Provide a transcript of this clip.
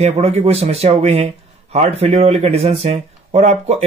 फेफड़ों की कोई समस्या हो गई है, हार्ट फेलियर वाली कंडीशंस हैं और आपको।